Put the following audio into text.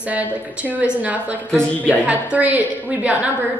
Said, like, 2 is enough. Like, if we had 3, we'd be outnumbered.